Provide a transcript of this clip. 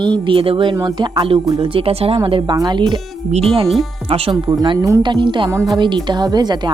দিয়ে দেবো এর মধ্যে আলুগুলো, যেটা ছাড়া আমাদের বাঙালির বিরিয়ানি অসম্পূর্ণ। আর নুনটা কিন্তু এমনভাবেই দিতে হবে যাতে